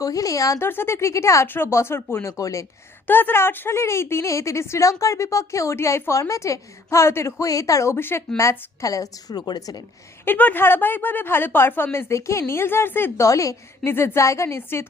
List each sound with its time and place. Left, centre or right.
0.0 s a woman's voice: left
0.6 s speech: left
1.5 s speech: left
3.1 s a woman's voice: left
10.2 s speech: left
13.2 s a woman's voice: left
13.8 s speech: left